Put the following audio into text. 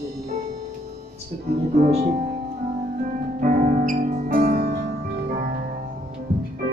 Let's continue to worship.